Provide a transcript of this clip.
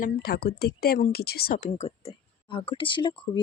ঠাকুর দেখতে এবং কিছু শপিং করতে। ভাগ্যটা ছিল খুবই।